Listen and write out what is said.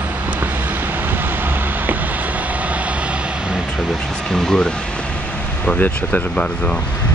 No i przede wszystkim góry. Powietrze też bardzo